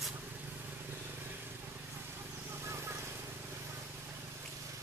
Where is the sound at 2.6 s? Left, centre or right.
Right.